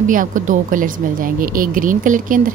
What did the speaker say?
भी आपको दो कलर्स मिल जाएंगे, एक ग्रीन कलर के अंदर।